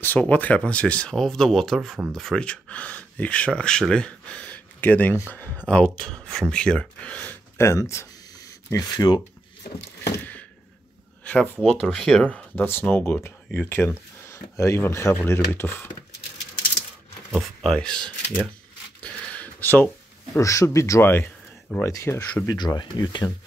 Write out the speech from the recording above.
So what happens is all of the water from the fridge is actually getting out from here. And if you have water here, that's no good. You can even have a little bit of ice, yeah. So it should be dry. Right here should be dry. You can.